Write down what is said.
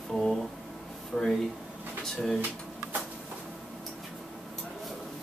4, 3, 2.